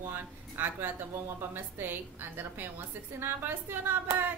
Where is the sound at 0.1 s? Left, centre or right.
Right.